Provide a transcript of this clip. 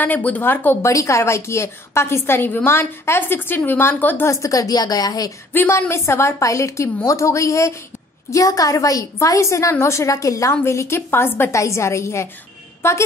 ने बुधवार को बड़ी कार्रवाई की है। पाकिस्तानी विमान F-16 विमान को ध्वस्त कर दिया गया है। विमान में सवार पायलट की मौत हो गई है। यह कार्रवाई वायुसेना नौशेरा के लाम वैली के पास बताई जा रही है।